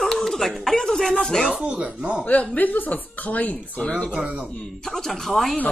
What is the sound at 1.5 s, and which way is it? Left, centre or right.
Speech, right.